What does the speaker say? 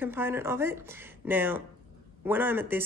Component of it. Now, when I'm at this